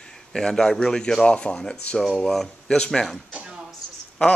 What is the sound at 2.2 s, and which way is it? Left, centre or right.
Speech, centre.